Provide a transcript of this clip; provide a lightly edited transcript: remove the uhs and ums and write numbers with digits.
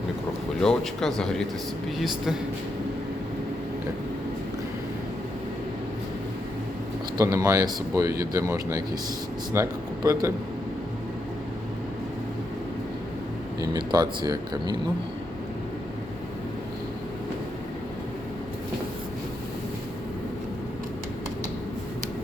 Мікрохвильовочка, загріти собі їсти. Хто не має з собою їди, можна якийсь снек купити. Імітація каміну.